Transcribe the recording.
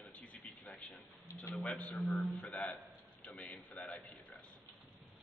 A TCP connection to the web server for that domain, for that IP address.